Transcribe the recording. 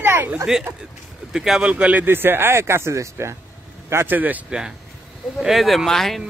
তুই কেবল কলে দিছে, এই কাছে যাস না, কাছে যাস না। এই যে মাহিন।